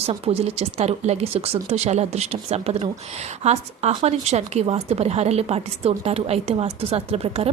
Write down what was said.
పూజలు చేస్తారు. అలాగే సుఖ సంతోషాలు, అదృష్టం, సంపదను ఆహ్వానించడానికి వాస్తు పరిహారాలు పాటిస్తూ ఉంటారు. అయితే వాస్తు శాస్త్రం ప్రకారం.